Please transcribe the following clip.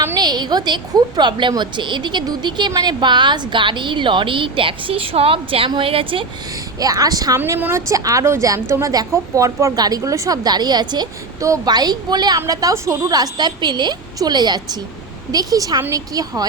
সামনে এগোতে খুব প্রবলেম হচ্ছে। এদিকে দুদিকে মানে বাস, গাড়ি, লরি, ট্যাক্সি সব জ্যাম হয়ে গেছে। আর সামনে মনে হচ্ছে আরও জ্যাম। তোমরা দেখো পরপর গাড়িগুলো সব দাঁড়িয়ে আছে। তো বাইক বলে আমরা তাও সরু রাস্তায় পেলে চলে যাচ্ছি, দেখি সামনে কি হয়।